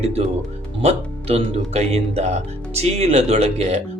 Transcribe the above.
ಹಿಡಿದು ಮತ್ತೊಂದು ಕೈಯಿಂದ ಚೀಲದೊಳಗೆ.